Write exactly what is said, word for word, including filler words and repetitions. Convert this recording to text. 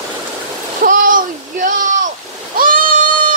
Oh, yo! Oh!